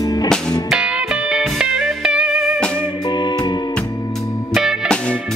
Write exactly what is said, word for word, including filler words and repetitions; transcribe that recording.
(no speech)